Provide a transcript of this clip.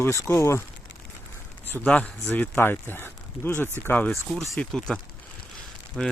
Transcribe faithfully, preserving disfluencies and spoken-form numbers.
Обов'язково сюди завітайте. Дуже цікаві екскурсії тут. Ви.